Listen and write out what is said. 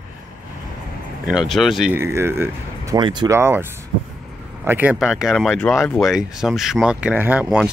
You know, Jersey, $22. I can't back out of my driveway. Some schmuck in a hat wants